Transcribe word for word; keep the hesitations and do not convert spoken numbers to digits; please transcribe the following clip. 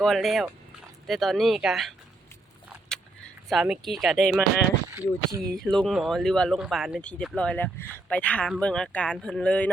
ก่อนแล้ว แต่ตอนนี้ก็ สาวมิกกี้ก็ได้มาอยู่ที่โรงหมอหรือว่าโรงพยาบาลเป็นที่เรียบร้อยแล้ว ไปถามเบิ่งอาการเพิ่นเลย